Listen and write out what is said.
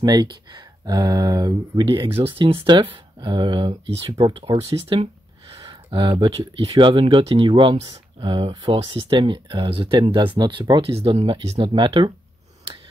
Make really exhausting stuff. It supports all system. But if you haven't got any ROMs for system the theme does not support, it's not matter.